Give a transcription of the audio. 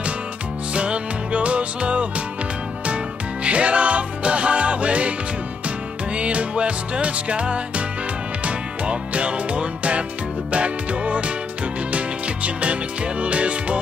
Sun goes low. Head off the highway to a painted western sky. Walk down a worn path through the back door, cooking in the kitchen and the kettle is warm.